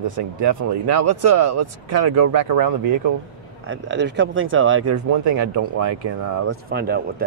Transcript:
This thing definitely. Now let's kind of go back around the vehicle. There's a couple things I like. There's one thing I don't like, and let's find out what that.